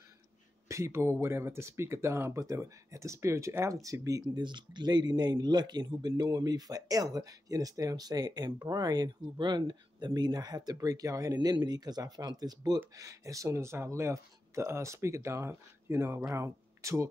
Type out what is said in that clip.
people or whatever at the Speakathon, but at the spirituality meeting, this lady named Lucky, and who been knowing me forever, you understand what I'm saying? And Brian, who run the meeting, I have to break y'all anonymity because I found this book as soon as I left the Speakathon, you know, around 2